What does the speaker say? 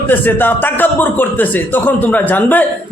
করতেছে, তারা তাকাব্বুর করতেছে, তখন তোমরা জানবে।